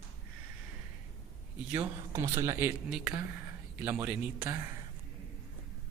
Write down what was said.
Y yo, como soy la étnica y la morenita.